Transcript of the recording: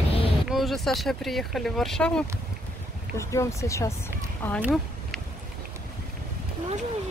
Мы уже с Сашей приехали в Варшаву. Ждем сейчас Аню.